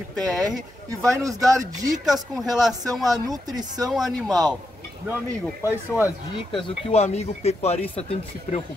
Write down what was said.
PR e vai nos dar dicas com relação à nutrição animal. Meu amigo, quais são as dicas, o que o amigo pecuarista tem que se preocupar?